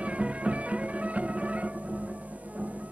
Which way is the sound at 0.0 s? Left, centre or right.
Right.